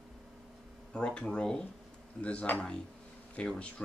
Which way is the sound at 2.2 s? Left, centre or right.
Left.